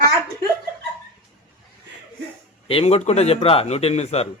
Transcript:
ఏం కొట్టుకుంటా చెప్పురా 108 సార్లు.